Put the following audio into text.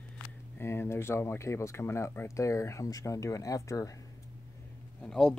And there's all my cables coming out right there. I'm just going to do an all